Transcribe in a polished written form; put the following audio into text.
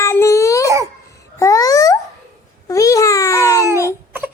Vihaan.